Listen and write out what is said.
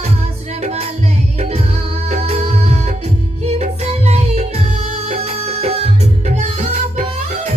శ్రమలైనా, హింసలైనా, రాబో.